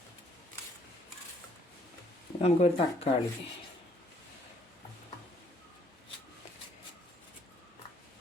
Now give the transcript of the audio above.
നമുക്കൊരു തക്കാളി.